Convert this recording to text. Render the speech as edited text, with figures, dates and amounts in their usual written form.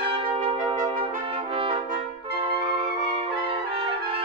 (no speech)